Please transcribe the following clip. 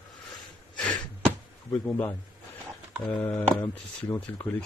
Complètement barré. Un petit Silent Hill.